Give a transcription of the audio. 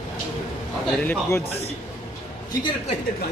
Relief goods. 기계를 꺼야 될 거.